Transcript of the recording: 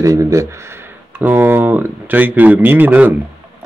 돼 있는데, 저희 그 미미는